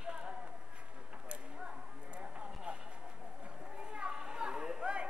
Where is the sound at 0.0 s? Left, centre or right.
Centre.